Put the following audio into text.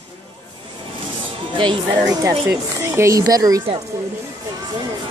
Yeah, you better eat that food. Yeah, you better eat that food.